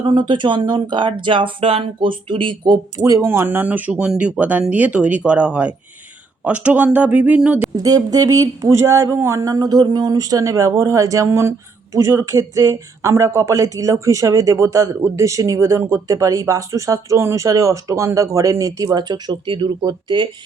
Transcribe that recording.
সাধারণত চন্দন কাঠ, জাফরান, কস্তুরী, কর্পূর এবং অন্যান্য সুগন্ধি উপাদান দিয়ে তৈরি করা হয়। অষ্টগন্ধা বিভিন্ন দেবদেবীর পূজা এবং অন্যান্য ধর্মীয় অনুষ্ঠানে ব্যবহার হয়। যেমন পুজোর ক্ষেত্রে আমরা কপালে তিলক হিসাবে দেবতার উদ্দেশ্যে নিবেদন করতে পারি। বাস্তুশাস্ত্র অনুসারে অষ্টগন্ধা ঘরের নেতিবাচক শক্তি দূর করতে।